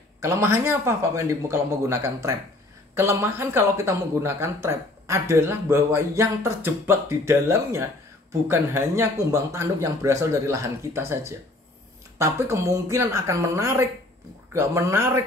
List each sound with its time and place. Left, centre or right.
0.2 s speech: centre